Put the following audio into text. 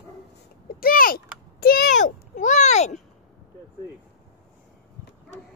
3, 2, 1. Can't see.